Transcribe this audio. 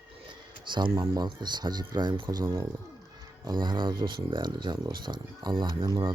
Salman Balkız, Hacı İbrahim Kozanoğlu. Allah razı olsun değerli can dostlarım. Allah ne murad.